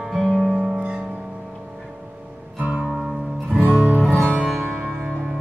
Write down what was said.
(no speech)